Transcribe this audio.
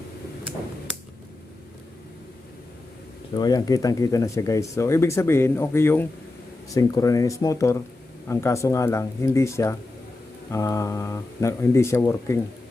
So ayan, kitang-kita na siya guys. So ibig sabihin, okay yung synchronous motor. Ang kaso nga lang, hindi siya working.